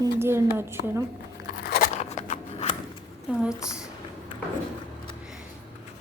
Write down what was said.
Diğerini açıyorum. Evet.